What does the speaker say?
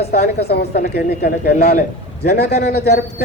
స్థానిక సంస్థలకు ఎన్నికలకు వెళ్ళాలి. జనగణన జరిపితే.